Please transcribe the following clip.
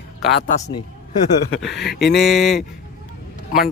Ke atas nih. Ini.